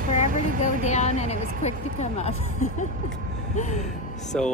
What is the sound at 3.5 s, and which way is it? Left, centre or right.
Music, left.